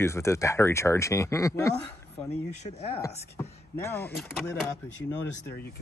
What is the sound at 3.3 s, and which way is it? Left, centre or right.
Speech, centre.